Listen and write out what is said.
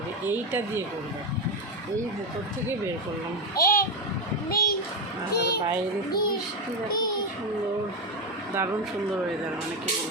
এইটা দিয়ে করবো, এই ভেতর থেকে বের করলাম। আর বাইরে তো বৃষ্টি, দেখো কি সুন্দর, দারুণ সুন্দর ওয়েদার, মানে কি বলবো।